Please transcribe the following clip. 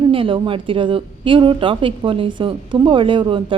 Love ಮಾಡ್ತಿರೋದು, ಇವರು traffic police, ತುಂಬ ಒಳ್ಳೆಯವರು ಅಂತ.